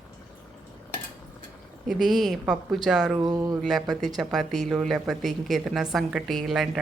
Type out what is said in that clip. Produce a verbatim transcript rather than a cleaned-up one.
ఇది పప్పు చారు, లేకపోతే చపాతీలు, లేకపోతే ఇంకేదైనా సంకటి ఇలాంటి.